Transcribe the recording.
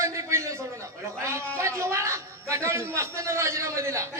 मी पहिलं सोडून. इतका जिव्हाळा. कटाळून मास्तरनं राजीनामा दिला.